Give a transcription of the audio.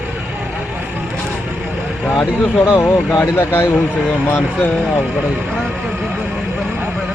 गाडीचं सोडा हो, गाडीला काय होऊ शकत, माणसं अवघड आहे.